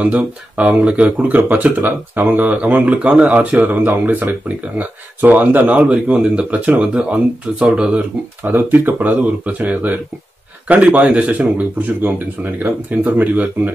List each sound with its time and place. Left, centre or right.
0.0 s speech: right
8.4 s speech: right